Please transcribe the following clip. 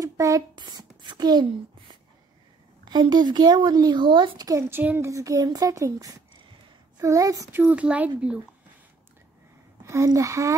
Pets skins. And this game only host can change this game settings. So let's choose light blue. And the hat.